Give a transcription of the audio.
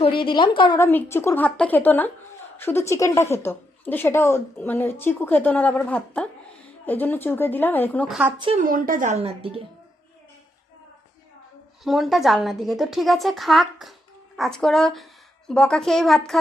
সরিয়ে দিলাম, কারণ ওরা চিকুর ভাতটা খেত না, শুধু চিকেনটা খেত, কিন্তু সেটা মানে চিকু খেত না তারপর ভাতটা, এই জন্য চিকুকে দিলাম। এখনো খাচ্ছে, মনটা জানলার দিকে, মনটা জানলার দিকে। তো ঠিক আছে খাক, আজকে ওরা বকা খেয়েই ভাত।